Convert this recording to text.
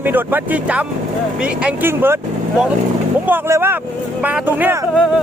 มีโดดบันจี้จัมป์มี Angry Bird ผมบอกเลยว่ามาตรงเนี้ย